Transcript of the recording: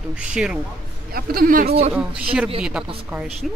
Щиру. А потом То есть мороженое. В щербет опускаешь. Ну,